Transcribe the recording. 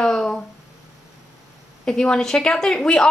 So if you want to check out we